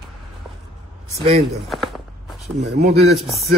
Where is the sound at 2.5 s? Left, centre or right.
Right.